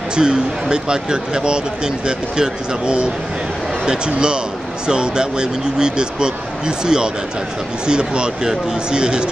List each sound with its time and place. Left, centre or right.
0.1 s speech: right